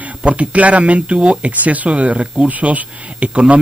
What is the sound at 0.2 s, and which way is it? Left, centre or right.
Speech, right.